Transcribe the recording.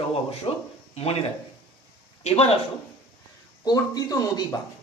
অবশ্য মনে রাখবে। এবার আসো কর্তিত নদী বাঁধ।